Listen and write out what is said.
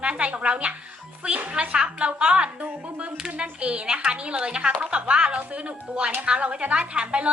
หน้าใจของเราเนี่ยฟิตกระชับแล้วก็ดูบึ้มๆขึ้นนั่นเองนะคะ นี่เลยนะคะ เท่ากับว่าเราซื้อ1ตัวนะคะ เราก็จะได้แถมไปเลย